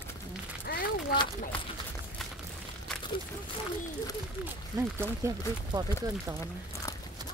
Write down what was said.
I don't want my. Neeg coob tiag, peb pom peb tuaj ntxov no.